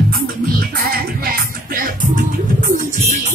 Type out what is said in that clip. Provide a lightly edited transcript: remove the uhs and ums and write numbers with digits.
Munivara.